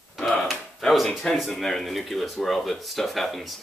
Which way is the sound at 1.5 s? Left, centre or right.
Centre.